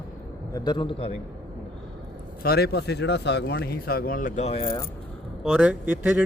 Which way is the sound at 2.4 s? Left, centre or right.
Left.